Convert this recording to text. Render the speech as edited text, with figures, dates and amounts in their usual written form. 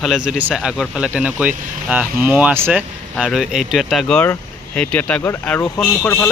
ফালে যদি চাই, আগৰ ফালে তেনেকৈ ম'হ আছে আৰু এইটো এটা গড়, সেইটো এটা গড় আৰু সন্মুখৰ ফালে।